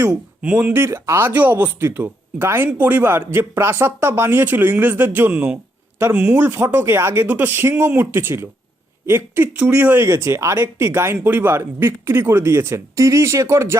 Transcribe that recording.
মন্দির আজও অবস্থিত। গাইন পরিবার যে প্রাসাদটা বানিয়েছিল ইংরেজদের জন্য, তার মূল ফটকে আগে দুটো সিংহ মূর্তি ছিল। একটি চুরি হয়ে গেছে, আর একটি গাইন পরিবার বিক্রি করে দিয়েছেন। 30 একর।